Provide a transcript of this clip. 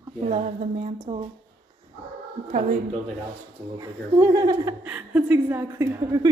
Yeah. Love the mantle. Probably build it out so it's a little bigger. That's exactly what we